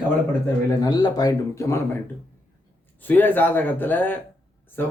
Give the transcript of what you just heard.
கவலைப்பட தேவையில்லை. நல்ல பாயிண்ட், முக்கியமான பாயிண்ட்டு. சுய ஜாதகத்தில்.